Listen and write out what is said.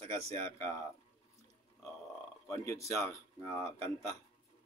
Saka siya ka kuan gyud siya nga kanta.